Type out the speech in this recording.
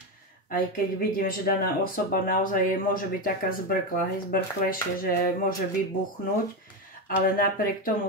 Aj keď vidím, že daná osoba naozaj môže byť taká zbrklá, hej, zbrklejšie, že môže vybuchnúť, ale napriek tomu